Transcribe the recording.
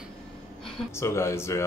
So guys, we